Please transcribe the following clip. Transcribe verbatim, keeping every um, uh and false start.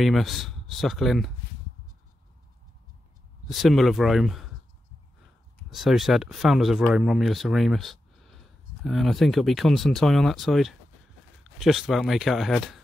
Remus suckling the symbol of Rome. So said founders of Rome, Romulus and Remus. And I think it'll be Constantine on that side. Just about make out ahead.